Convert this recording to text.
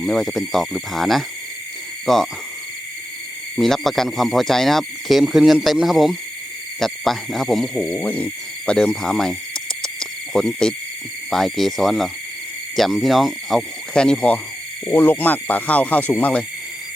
ไม่ว่าจะเป็นตอกหรือผานะ ก็ มีรับประกันความพอใจนะครับ เคมคืนเงินเต็มนะครับผม จัดไปนะครับผมโอ้โห ประเดิมผาใหม่ ขนติดปลายเกสรเหรอ แจ่มพี่น้องเอาแค่นี้พอ โอ้ลกมากป่าข้าวข้าวสูงมากเลย